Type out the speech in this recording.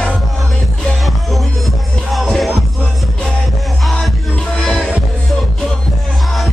But we can smash it out, baby, you sweat so bad that I need a ride. So drunk that I.